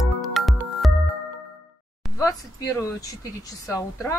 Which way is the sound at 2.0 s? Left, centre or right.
Centre.